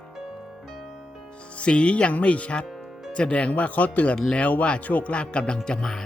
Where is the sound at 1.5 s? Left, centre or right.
Left.